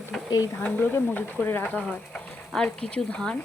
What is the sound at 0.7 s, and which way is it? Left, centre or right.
Speech, left.